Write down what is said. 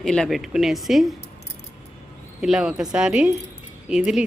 ఇలా పెట్టుకునేసి ఇలా ఒకసారి ఇదిలి.